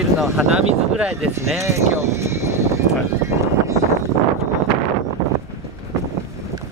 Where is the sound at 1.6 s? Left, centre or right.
Right.